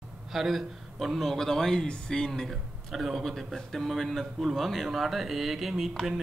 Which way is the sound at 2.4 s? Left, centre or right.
Centre.